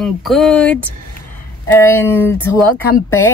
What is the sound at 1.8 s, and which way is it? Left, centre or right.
Music, centre.